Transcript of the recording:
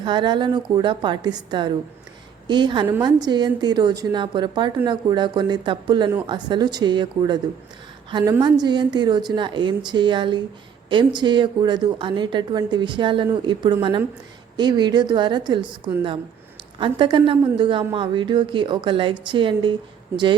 పరిహారాలను కూడా పాటిస్తారు. ఈ హనుమాన్ జయంతి రోజున పొరపాటున కూడా కొన్ని తప్పులను అసలు చేయకూడదు. హనుమాన్ జయంతి రోజున ఏం చేయాలి, ఏం చేయకూడదు అనేటటువంటి విషయాలను ఇప్పుడు మనం ఈ వీడియో ద్వారా తెలుసుకుందాం. అంతకన్నా ముందుగా మా వీడియోకి ఒక లైక్ చేయండి. జై.